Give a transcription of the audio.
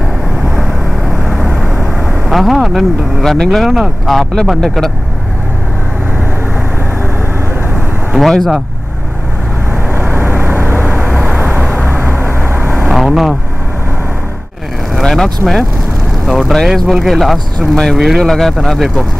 ఆహా, నేను రన్నింగ్లోనే ఉన్నా, ఆపలే బండి ఎక్కడ. వాయిసా? అవునా? राइनॉक्स में तो ड्राई आइस बोल के लास्ट मैं वीडियो लगाया था ना, देखो।